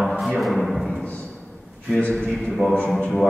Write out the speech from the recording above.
Healing and peace. She has a deep devotion to